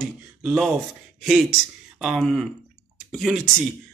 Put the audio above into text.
Love, hate, unity.